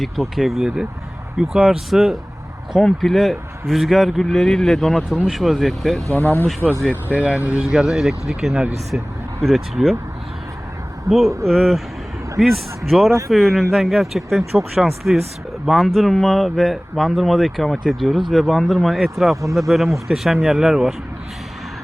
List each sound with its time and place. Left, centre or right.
0.0 s speech: centre
6.1 s speech: left
6.6 s speech: right
7.6 s speech: centre
9.4 s speech: centre
11.1 s speech: right
11.4 s speech: centre
13.1 s speech: right
13.3 s speech: centre